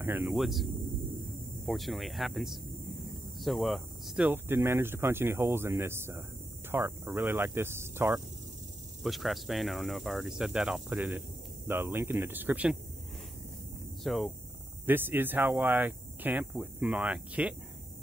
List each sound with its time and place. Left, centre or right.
0.0 s speech: centre
1.7 s speech: centre
9.0 s speech: centre
14.0 s speech: centre